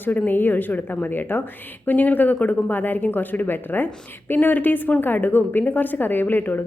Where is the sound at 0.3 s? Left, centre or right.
Left.